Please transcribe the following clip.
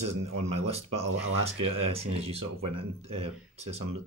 Isn't on my list, but I'll ask you, seeing as you sort of went into some.